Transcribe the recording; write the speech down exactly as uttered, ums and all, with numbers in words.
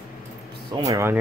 Somewhere around here.